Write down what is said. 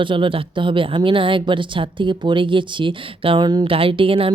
চলো ডাকতে হবে। আমি না একবারে ছাদ থেকে পড়ে গিয়েছি, কারণ গাড়িটিকে না।